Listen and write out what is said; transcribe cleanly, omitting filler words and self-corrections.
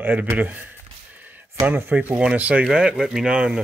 Add a bit of fun if people want to see that. Let me know in the